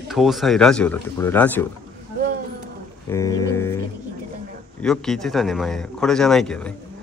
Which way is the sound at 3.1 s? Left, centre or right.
Centre.